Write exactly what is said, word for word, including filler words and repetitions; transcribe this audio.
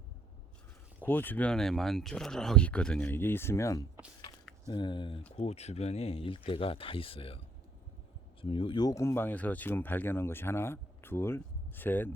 그 주변에만 쭈르륵 있거든요. 이게 있으면 에, 그 주변이 일대가 다 있어요. 지금 요, 요 근방에서 지금 발견한 것이 하나, 둘, 셋,